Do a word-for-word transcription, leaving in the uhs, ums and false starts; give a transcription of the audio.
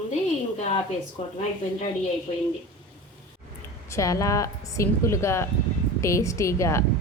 ఇంకా ఆపేసుకోవటం అయిపోయింది, రెడీ అయిపోయింది. చాలా సింపుల్గా, టేస్టీగా.